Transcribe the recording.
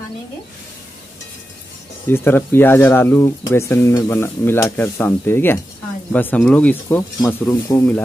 इस तरह प्याज और आलू बेसन में मिलाकर सानते हैं क्या? हाँ। बस हम लोग इसको मशरूम को मिला।